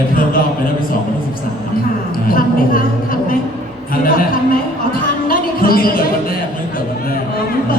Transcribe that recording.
เพิ่มรอบไปรอบที่2วันที่13 ค่ะทันไหมคะทันไหม ทันแล้วแหละ ทันไหมอ๋อทันได้ดิ พรุ่งนี้เปิดวันแรกพรุ่งนี้เปิดวันแรก อ๋อเปิด